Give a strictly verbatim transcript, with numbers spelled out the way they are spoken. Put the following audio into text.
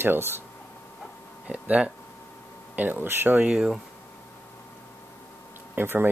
Details. Hit that, and it will show you information.